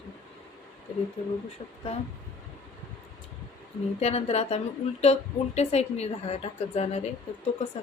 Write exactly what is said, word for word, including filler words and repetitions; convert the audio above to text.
तर इथे बघू शकता. आणि त्यानंतर आता मी उलट उलट्या साईडने धागा टाकत जाणार आहे. तर तो कसा.